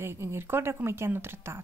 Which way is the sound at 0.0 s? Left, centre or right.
Right.